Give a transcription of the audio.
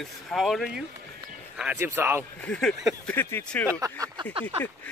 How old are you? 52. 52.